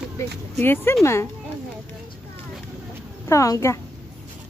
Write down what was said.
Yesin mi? Evet. Tamam, gel.